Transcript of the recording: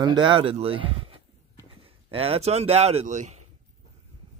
Undoubtedly. Yeah, that's undoubtedly.